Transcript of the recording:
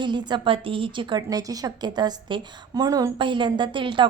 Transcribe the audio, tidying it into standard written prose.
पहिली चपाती ही चिकटण्याची शक्यता असते, म्हणून पहिल्यांदा तेल टाकून.